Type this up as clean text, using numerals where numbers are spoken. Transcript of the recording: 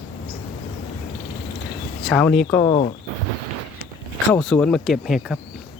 เช้านี้ก็ เข้าสวนมาเก็บเห็ดครับ